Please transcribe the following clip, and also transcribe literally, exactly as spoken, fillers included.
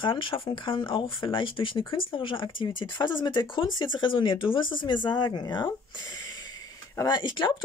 Ran schaffen kann, auch vielleicht durch eine künstlerische Aktivität. Falls es mit der Kunst jetzt resoniert, du wirst es mir sagen, ja. Aber ich glaube,